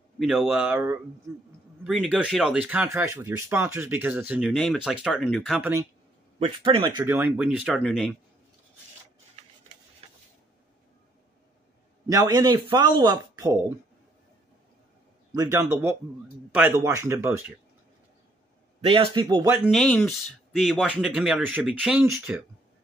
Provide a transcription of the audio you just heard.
Renegotiate all these contracts with your sponsors because it's a new name. It's like starting a new company, which pretty much you're doing when you start a new name. Now, in a follow-up poll, done by the Washington Post here, they asked people what names the Washington Commanders should be changed to.